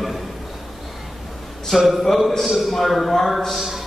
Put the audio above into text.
So the focus of my remarks